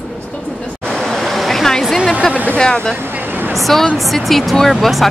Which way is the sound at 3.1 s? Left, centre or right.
Right.